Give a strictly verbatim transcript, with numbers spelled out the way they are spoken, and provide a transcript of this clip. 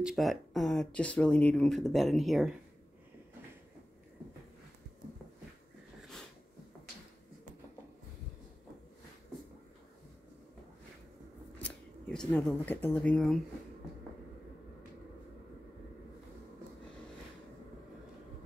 But uh, just really need room for the bed in here. Here's another look at the living room.